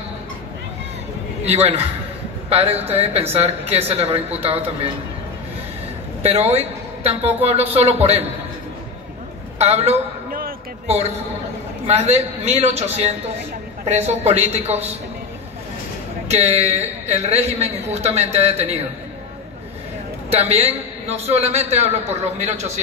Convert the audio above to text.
Y bueno, pare ustedes de pensar que se le habrá imputado también. Pero hoy tampoco hablo solo por él. Hablo por más de 1.800 presos políticos que el régimen injustamente ha detenido. También no solamente hablo por los 1.800.